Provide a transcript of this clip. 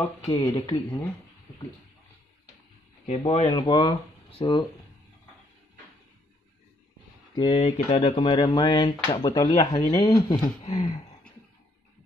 Okey, dia klik sini. Dia klik. Okey, boy, jangan lupa. So okey, kita ada kameraman tak bertauliah hari ni.